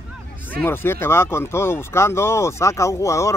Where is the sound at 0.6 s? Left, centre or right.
Centre.